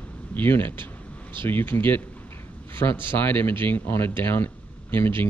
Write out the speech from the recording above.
unit. So you can get front side imaging on a down imaging